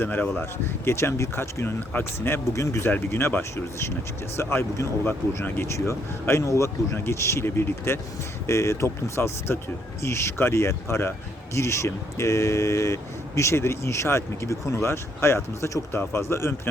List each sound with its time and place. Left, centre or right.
0.0 s speech: left
0.9 s speech: left
2.5 s speech: left